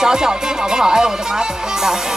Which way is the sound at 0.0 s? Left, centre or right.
Right.